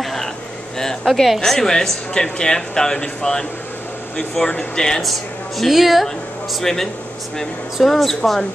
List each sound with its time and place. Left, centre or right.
0.0 s a sound: centre
1.1 s a woman's voice: centre
5.1 s a woman's voice: centre
6.6 s a woman's voice: centre